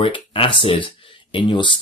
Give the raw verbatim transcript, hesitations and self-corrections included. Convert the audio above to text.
Acid in your